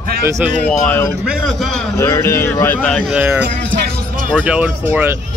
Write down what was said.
This is wild. There it is right back there. We're going for it.